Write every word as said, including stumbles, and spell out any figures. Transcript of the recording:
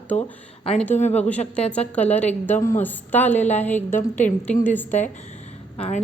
आणि तुम्ही बघू शकता याचा कलर एकदम मस्त आलेला आहे, एकदम टेम्पटिंग दिसत आहे. आणि.